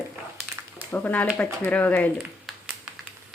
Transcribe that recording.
ఒక 4 పచ్చిమిరపకాయలు.